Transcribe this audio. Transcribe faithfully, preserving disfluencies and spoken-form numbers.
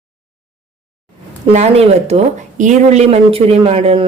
ನಾನಿವತ್ತು ಈರುಳ್ಳಿ ಮಂಚೂರಿ ಮಾಡೋಣ.